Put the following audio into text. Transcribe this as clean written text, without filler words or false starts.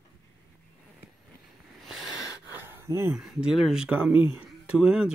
Yeah, dealers got me two hands.